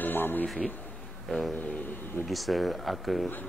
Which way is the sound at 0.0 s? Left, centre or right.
Left.